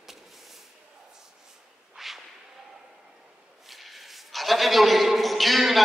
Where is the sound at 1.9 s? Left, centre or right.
Centre.